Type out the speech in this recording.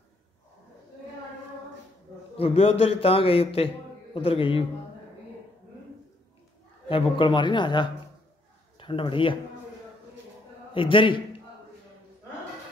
روبی ادھر ہی تاں گئی اتے، ادھر گئی۔ ایہہ بکل ماری نا، آ جا، ٹھنڈ بڑی آ۔ ایدھر ہی۔